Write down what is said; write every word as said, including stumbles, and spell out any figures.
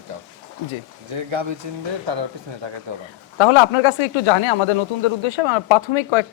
জি, যে গাভী চিনবে তার আর পিছনে তাকাইতে হবে না। তাহলে আপনার কাছে একটু জানি আমাদের নতুনদের উদ্দেশ্যে আমার প্রাথমিক কয়েক।